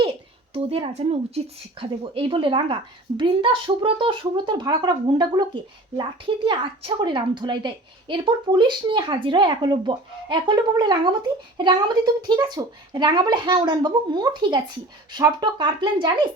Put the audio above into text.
তোদের আজ আমি উচিত শিক্ষা দেবো। এই বলে রাঙা বৃন্দা, সুব্রত ও সুব্রতের ভাড়া করা গুন্ডাগুলোকে লাঠি দিয়ে আচ্ছা করে রামধোলাই দেয়। এরপর পুলিশ নিয়ে হাজির হয় একলব্য। একলব্য বলে, রাঙামতি, রাঙামতি তুমি ঠিক আছো? রাঙা বলে, হ্যাঁ উড়ানবাবু, মু ঠিক আছি। সবটা কার প্ল্যান জানিস?